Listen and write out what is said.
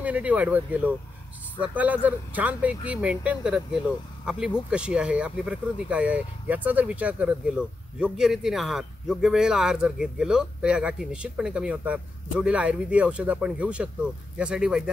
Immunity वाढवत गेलो, स्वतःला जर छानपैकी मेंटेन करत गेलो, आपली भूक कशी आहे, आपली प्रकृती काय आहे याचा जर विचार करत गेलो, योग्य रीतीने आहार, योग्य वेळेला आहार जर घेत गेलो तर या गाठी निश्चितपणे कमी होतात. जोडीला आयुर्वेदिक औषध आपण घेऊ शकतो. यासाठी वैद्य.